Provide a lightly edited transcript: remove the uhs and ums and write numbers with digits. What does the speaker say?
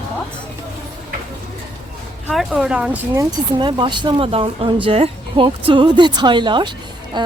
Her öğrencinin çizime başlamadan önce korktuğu detaylar.